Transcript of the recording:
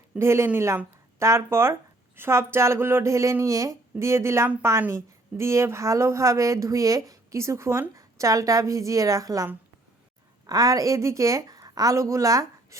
ঢেলে নিলাম। তারপর সব চালগুলো ঢেলে নিয়ে দিয়ে দিলাম পানি, দিয়ে ভালোভাবে ধুয়ে কিছুক্ষণ চালটা ভিজিয়ে রাখলাম। আর এদিকে আলুগুলা।